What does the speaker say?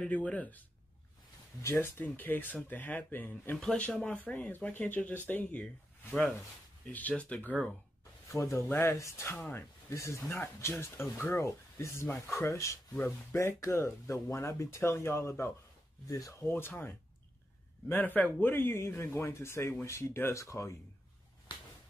To do with us? Just in case something happened. And plus, y'all my friends. Why can't you just stay here? Bruh, it's just a girl. For the last time, this is not just a girl. This is my crush, Rebecca, the one I've been telling y'all about this whole time. Matter of fact, what are you even going to say when she does call you?